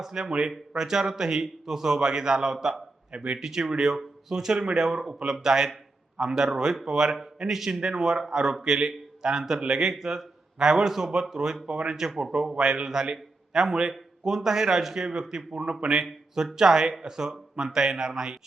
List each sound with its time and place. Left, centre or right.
0.0 s a man's voice: centre